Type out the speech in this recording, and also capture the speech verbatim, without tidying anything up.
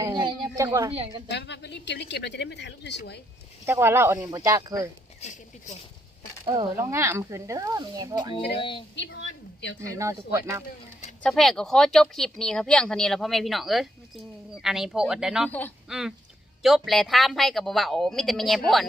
จักว่า ไปไปไปรีบเก็บรีบเก็บเราจะได้ไม่ถ่ายรูปสวย จักว่าเราอันนี้บ่จักเคย ๆเก็บดีกว่า เออเรางามขึ้นเด้อแม่พ่ออันนี้เด้อ พี่พรเดี๋ยว นี่เนาะทุกคนเนาะ สะแพรก็ขอจบคลิปนี้ค่ะเพียงเท่านี้แล้วพ่อแม่พี่น้องเอ้ยจริงอันนี้โพดแล้วเนาะอืมจบแหละถามให้กับบ่เว้ามีแต่แม่ใหญ่พ่อน